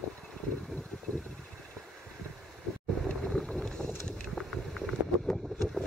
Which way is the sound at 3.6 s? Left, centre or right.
Centre.